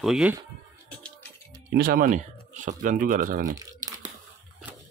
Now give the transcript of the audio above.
Lagi. Ini sama nih, shotgun juga ada salah nih.